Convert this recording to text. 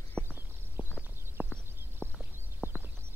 (no speech)